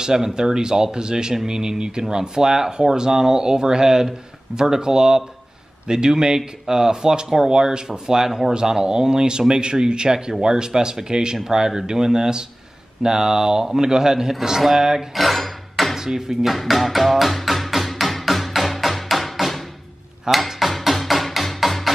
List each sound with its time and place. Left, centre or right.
0.0 s speech: right
8.3 s speech: centre
8.5 s speech: right
15.1 s a sound: centre
16.0 s speech: centre
16.5 s music: centre
20.2 s dishes: centre
20.8 s music: centre